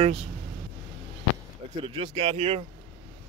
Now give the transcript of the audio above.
Like I said, it just got here.